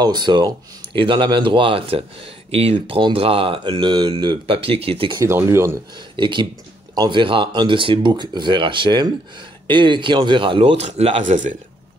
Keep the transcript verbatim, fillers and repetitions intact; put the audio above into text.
Au sort, et dans la main droite, il prendra le, le papier qui est écrit dans l'urne et qui enverra un de ses boucs vers Hachem et qui enverra l'autre la Azazel.